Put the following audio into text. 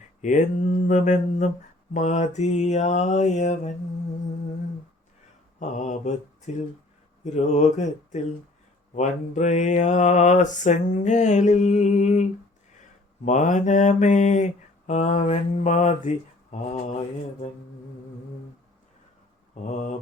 എന്നുമെന്നും മതിയായവൻ. ആപത്തിൽ രോഗത്തിൽ വൻപ്രയാസങ്ങളിൽ മനമേ അവൻ മതി ആയവൻ.